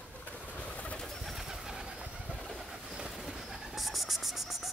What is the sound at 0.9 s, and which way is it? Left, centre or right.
Bird, centre.